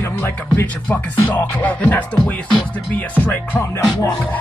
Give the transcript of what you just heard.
Them like a bitch and fucking stalk. And that's the way it's supposed to be, a straight crumb that walk.